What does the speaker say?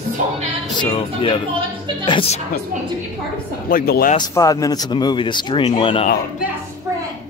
So yeah, it's like the last 5 minutes of the movie, the screen went out. Best friend.